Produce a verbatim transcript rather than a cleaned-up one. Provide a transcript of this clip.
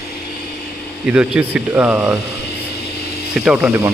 ఇది వచ్చి SIT SIT out అండి. మన.